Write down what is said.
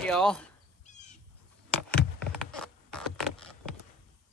Y'all.